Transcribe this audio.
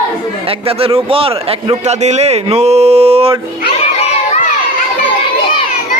এক দাঁতের উপর এক নুক্তা দিলে নুন।